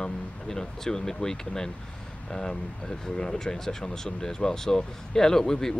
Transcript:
You know, 2 in the midweek, and then we're going to have a training session on the Sunday as well. So yeah, look, we'll be.